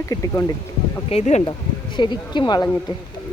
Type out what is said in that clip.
കിട്ടിക്കൊണ്ടിരിക്കും. Okay, ഇത് കണ്ടോ ശരിക്കും വളഞ്ഞിട്ട്.